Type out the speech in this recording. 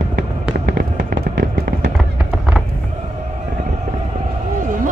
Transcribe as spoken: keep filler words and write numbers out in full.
오, 너무.